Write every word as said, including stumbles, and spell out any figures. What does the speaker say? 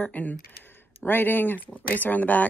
And writing, eraser on the back.